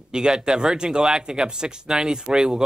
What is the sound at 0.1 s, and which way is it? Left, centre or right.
Speech, centre.